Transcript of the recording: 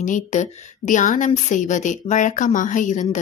நினைத்து தியானம் செய்வதே வழக்கமாக இருந்தது.